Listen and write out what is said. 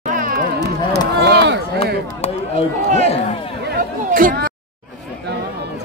But we have flags on the play again.